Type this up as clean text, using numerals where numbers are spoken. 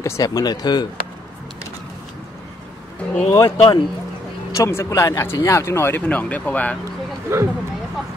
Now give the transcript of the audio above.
ก็แซ่บเหมือนเลยเธอ โอ้ย ต้นชมซากุระอาจจะยาวจักหน่อยเด้อพี่น้องเด้อ เพราะว่า